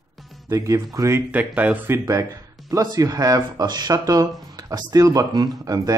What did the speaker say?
They give great tactile feedback. Plus you have a shutter, a still button, and then